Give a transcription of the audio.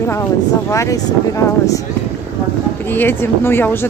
Собиралась, за Варей собиралась. Приедем. Ну, я уже